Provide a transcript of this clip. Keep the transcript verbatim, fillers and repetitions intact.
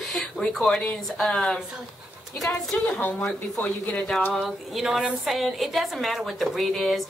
Recordings. Um, you guys do your homework before you get a dog. You know what I'm saying? It doesn't matter what the breed is.